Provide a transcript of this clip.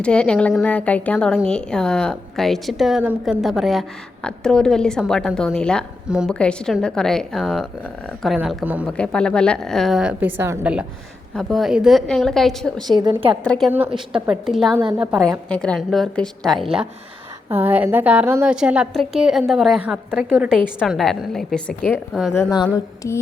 ഞങ്ങളിങ്ങനെ കഴിക്കാൻ തുടങ്ങി. കഴിച്ചിട്ട് നമുക്ക് എന്താ പറയുക, അത്ര ഒരു വലിയ സംഭവമായിട്ടൊന്നും തോന്നിയില്ല. മുമ്പ് കഴിച്ചിട്ടുണ്ട് കുറേ നാൾക്ക് മുമ്പൊക്കെ പല പല പിസ്സ ഉണ്ടല്ലോ. അപ്പോൾ ഇത് ഞങ്ങൾ കഴിച്ചു. പക്ഷേ ഇതെനിക്ക് അത്രയ്ക്കൊന്നും ഇഷ്ടപ്പെട്ടില്ല എന്ന് തന്നെ പറയാം. ഞങ്ങൾക്ക് രണ്ടുപേർക്കും ഇഷ്ടമായില്ല. എന്താ കാരണം എന്ന് വെച്ചാൽ അത്രയ്ക്ക് എന്താ പറയുക, അത്രയ്ക്കൊരു ടേസ്റ്റ് ഉണ്ടായിരുന്നില്ല ഈ പിസ്സയ്ക്ക്. അത് 400.